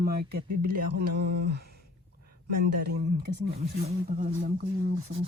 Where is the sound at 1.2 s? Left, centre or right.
Right.